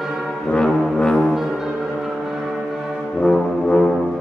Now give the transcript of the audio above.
(no speech)